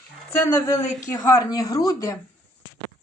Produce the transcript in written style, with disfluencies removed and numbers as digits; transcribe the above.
Це невеликі гарні груди.